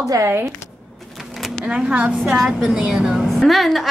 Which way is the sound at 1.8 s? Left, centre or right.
Centre.